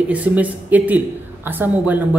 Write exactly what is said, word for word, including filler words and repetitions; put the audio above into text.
S M S येतील असा mobile number.